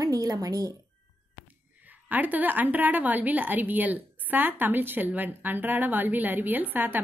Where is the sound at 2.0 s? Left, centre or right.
Right.